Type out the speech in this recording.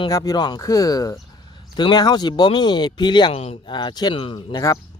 ครับพี่น้องคือ ถึงแม้เฮาสิบ่มีพี่เลี้ยงเช่นนะครับ